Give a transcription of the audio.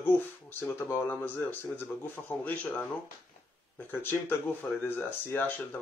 בגוף, עושים אותה בעולם הזה, עושים את זה בגוף החומרי שלנו, מקדשים את הגוף על ידי זה עשייה של דבר.